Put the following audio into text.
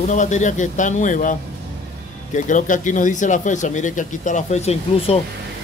Una batería que está nueva, que creo que aquí nos dice la fecha. Mire que aquí está la fecha incluso.